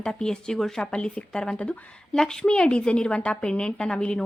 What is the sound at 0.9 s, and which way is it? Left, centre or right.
A woman's voice, left.